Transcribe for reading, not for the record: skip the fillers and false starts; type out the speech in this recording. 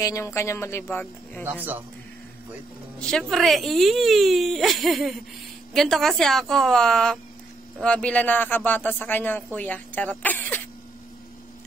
Yung kanyang malibag. Ayan. Naksa. Bait naman. Siyempre, ee! Ganito kasi ako, bilang nakakabata sa kanyang kuya. Charot.